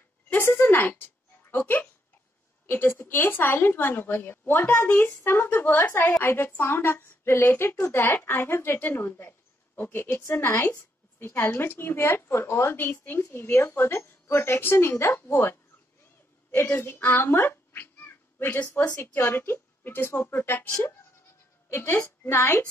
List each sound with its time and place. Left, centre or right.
0.3 s a woman's voice: left
22.2 s a woman's voice: left